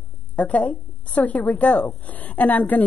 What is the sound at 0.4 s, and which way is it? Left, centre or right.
A woman's voice, left.